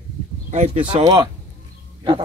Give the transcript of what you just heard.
Aí, pessoal, ó.